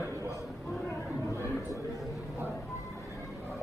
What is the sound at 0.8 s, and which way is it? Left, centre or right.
Speech, left.